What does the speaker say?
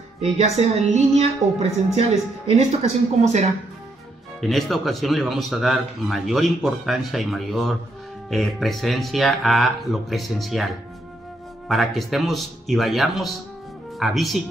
Ya sea en línea o presenciales. En esta ocasión, ¿cómo será? En esta ocasión le vamos a dar mayor importancia y mayor presencia a lo presencial, para que estemos y vayamos a visitar.